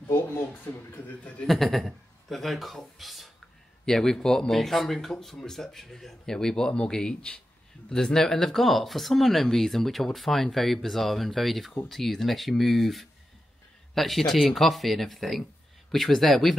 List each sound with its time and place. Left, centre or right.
0.7 s speech: left
1.5 s speech: centre